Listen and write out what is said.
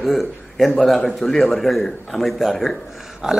என்பதாக சொல்லி அவர்கள் அமைத்தார்கள்.